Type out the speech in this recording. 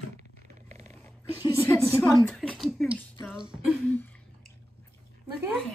She said stop touching your stuff. Look at.